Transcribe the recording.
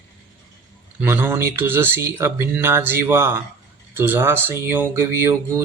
म्हणोनी तुजसी अभिन्ना जीवा, तुझा संयोग वियोगू.